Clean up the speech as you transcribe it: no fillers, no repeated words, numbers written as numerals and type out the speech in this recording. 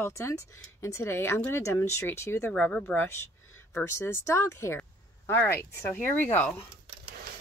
And today I'm going to demonstrate to you the rubber brush versus dog hair. Alright, so here we go.